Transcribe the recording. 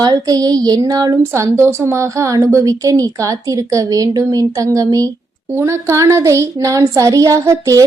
வாழ்க்கையை என்னாலும் சந்தோஷமாக அனுபவிக்க நீ காத்திருக்க வேண்டும் என் தங்கமே. உனக்கானதை நான் சரியாக.